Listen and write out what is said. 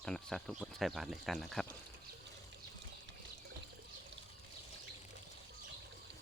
ทนาสาธุบุญใส่บาตรด้วยกันนะครับ